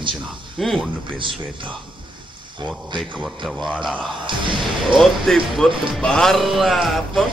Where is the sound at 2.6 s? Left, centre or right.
Right.